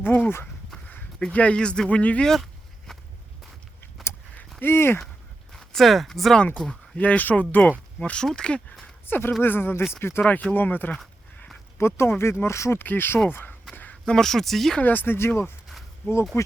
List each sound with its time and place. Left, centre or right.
0.0 s a sound: left
1.3 s speech: left
2.2 s a sound: centre
4.6 s speech: left
5.5 s speech: centre
6.7 s speech: centre
7.9 s speech: centre
9.0 s speech: left
10.5 s speech: left
11.8 s speech: left
12.8 s speech: left
14.0 s speech: centre
14.8 s speech: left
16.3 s speech: left